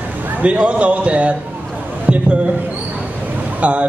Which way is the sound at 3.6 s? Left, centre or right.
Right.